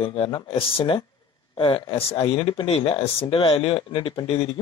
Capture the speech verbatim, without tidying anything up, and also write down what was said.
കാരണം എസ്സിനെ S ഐനെ depend ചെയ്യില്ല, എസിന്റെ വാല്യൂവിനെ ഡിപ്പെൻഡ് ചെയ്തിരിക്കും.